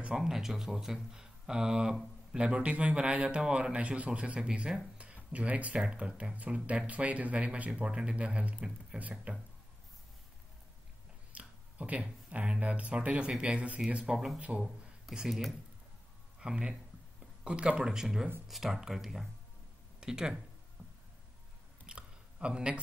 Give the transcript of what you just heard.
From natural sources. Laboratories में भी बनाया जाता है और नेचुरल सोर्सेज से भी इसे जो है एक्सट्रैक्ट करते हैं। So that's why it is very much important in the health sector. Okay, and shortage of API is a serious problem, so इसीलिए हमने खुद का प्रोडक्शन जो है स्टार्ट कर दिया। ठीक है, अब नेक्स्ट।